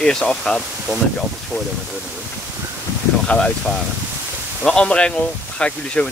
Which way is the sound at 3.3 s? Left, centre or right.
Centre.